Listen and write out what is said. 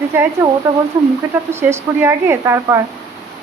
চাইছে, ও তো বলছে মুখেটা তো শেষ করি আগে, তারপর।